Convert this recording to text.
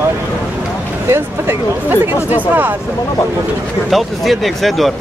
Jūs pasakiet lūdzu jūsu vārdu. Tautas dziednieks Eduards.